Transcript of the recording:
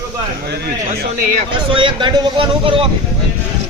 201, 201. ગાંડું ભગવાન, શું કરવો?